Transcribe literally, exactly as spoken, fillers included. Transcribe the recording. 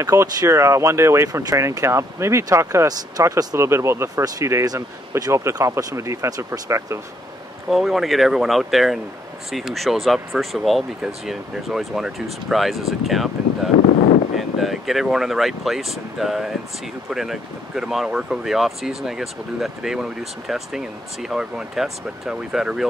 And Coach, you're uh, one day away from training camp. Maybe talk us talk to us a little bit about the first few days and what you hope to accomplish from a defensive perspective. Well, we want to get everyone out there and see who shows up first of all, because you know, there's always one or two surprises at camp, and uh, and uh, get everyone in the right place and uh, and see who put in a, a good amount of work over the off season. I guess we'll do that today when we do some testing and see how everyone tests. But uh, we've had a real